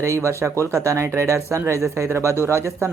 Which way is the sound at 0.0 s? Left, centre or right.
Right.